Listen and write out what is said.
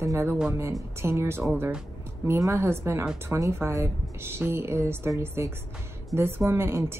Another woman, 10 years older. Me and my husband are 25. She is 36. This woman in